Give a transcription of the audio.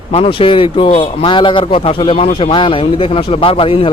মানুষের একটু মায়া লাগার কথা, আসলে মানুষের মায়া নাই। উনি দেখেন আসলে বারবার ইনহেলার।